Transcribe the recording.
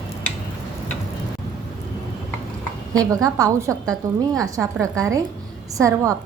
हे बघा, पाहू शकता तुम्ही अशा प्रकारे सर्व.